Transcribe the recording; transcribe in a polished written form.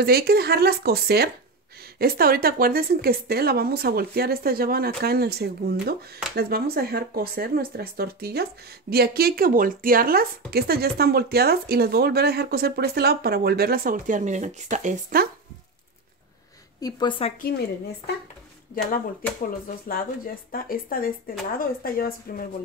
Pues de ahí hay que dejarlas cocer. Esta ahorita acuérdense que la vamos a voltear. Estas ya van acá en el segundo. Las vamos a dejar cocer nuestras tortillas. De aquí hay que voltearlas, que estas ya están volteadas. Y las voy a volver a dejar cocer por este lado para volverlas a voltear. Miren, aquí está esta. Y pues aquí, miren, esta ya la volteé por los dos lados. Ya está esta de este lado. Esta lleva su primer volteo.